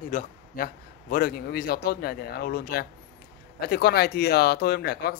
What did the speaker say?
Thì được nhá. Với được những cái video tốt này thì alo luôn cho em. Đấy, thì con này thì thôi em để các bác.